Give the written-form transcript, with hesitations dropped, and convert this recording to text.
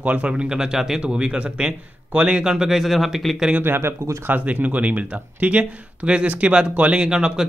Call forwarding करना चाहते हैं तो वो भी कर सकते हैं। कॉलिंग अकाउंट पर गाइस अगर वहाँ पे क्लिक करेंगे तो यहाँ पे आपको कुछ खास देखने को नहीं मिलता, ठीक है। तो गाइस इसके बाद कॉलिंग अकाउंट आपका